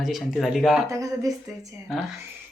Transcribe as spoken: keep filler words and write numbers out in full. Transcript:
माझी शांती झाली का? आता कसं दिसतोय चेहरा? हा?